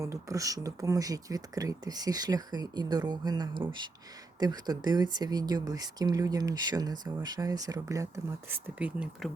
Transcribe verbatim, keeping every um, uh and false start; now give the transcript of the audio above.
Прошу, допоможіть відкрити всі шляхи і дороги на гроші. Тим, хто дивиться відео, близьким людям ніщо не заважає заробляти, мати стабільний прибуток.